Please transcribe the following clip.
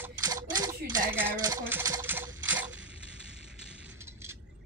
Let me shoot that guy real quick.